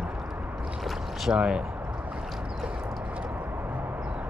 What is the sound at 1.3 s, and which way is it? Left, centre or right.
Speech, centre.